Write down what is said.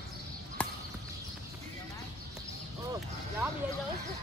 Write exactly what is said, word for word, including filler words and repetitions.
Gió bây giờ.